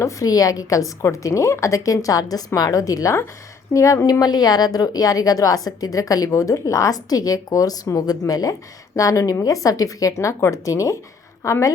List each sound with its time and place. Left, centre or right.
0.0 s a woman's voice: left